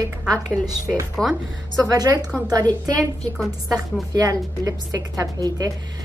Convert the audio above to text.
على كل شفافكم. So فرجيتكم طريقتين فيكم تستخدموا فيها ال lipstick تبعيتي.